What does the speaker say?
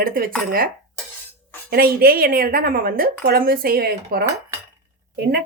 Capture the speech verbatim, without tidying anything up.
எடுத்து வச்சுருங்க. ஏன்னா இதே எண்ணெயில் தான் நம்ம வந்து குழம்பு செய்ய போகிறோம். எண்ணெய்.